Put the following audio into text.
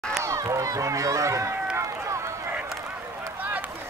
Ball's on the 11.